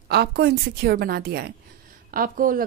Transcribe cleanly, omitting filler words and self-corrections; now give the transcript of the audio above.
आपको इनसिक्योर बना दिया है। आपको।